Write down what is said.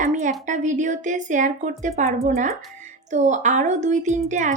আমি একটা ভিডিওতে শেয়ার করতে পারবো না, তো আরও 2-3টে।